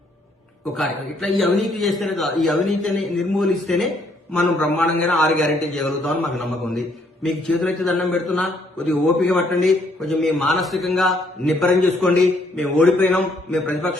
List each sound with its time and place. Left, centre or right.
0.7 s a man's voice: centre